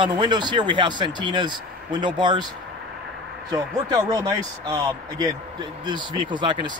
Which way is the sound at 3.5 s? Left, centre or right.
Centre.